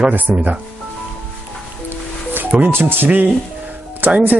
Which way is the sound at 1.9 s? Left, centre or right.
Right.